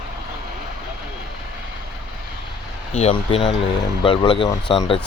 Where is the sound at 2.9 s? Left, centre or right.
Centre.